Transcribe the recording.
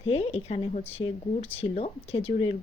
এখানে হচ্ছে গুড় ছিল, খেজুরের।